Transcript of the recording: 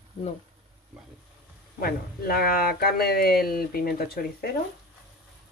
No. Vale. Bueno, la carne del pimiento choricero.